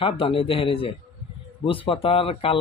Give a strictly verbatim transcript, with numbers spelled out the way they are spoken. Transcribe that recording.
সাবধান, এই দেখেন, এই যে বুঝ পাতার কালার।